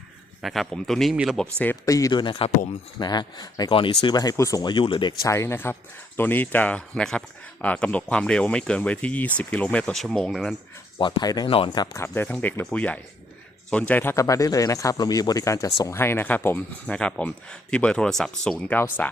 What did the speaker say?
นะครับผมตัวนี้มีระบบ safety ด้วยนะครับผมนะฮะในกรณีซื้อไปให้ผู้สูงอายุหรือเด็กใช้นะครับ ตัวนี้จะนะครับกำหนดความเร็วไม่เกินไว้ที่ 20 กิโลเมตรต่อชั่วโมงดังนั้นปลอดภัยแน่นอนครับขับได้ทั้งเด็กและผู้ใหญ่ สนใจทักกันมาได้เลยนะครับ เรามีบริการจัดส่งให้นะครับผมนะครับผมที่เบอร์โทรศัพท์